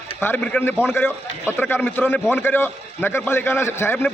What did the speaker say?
Fire બ્રિગેડને phone કર્યો, પત્રકાર મિત્રોને ફોન કર્યો, નગરપાલિકાના સાહેબને.